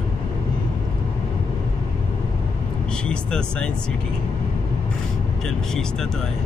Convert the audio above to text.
Shaista science city. चलो शीस्ता तो आए।